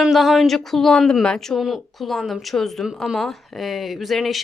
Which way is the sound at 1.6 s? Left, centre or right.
Centre.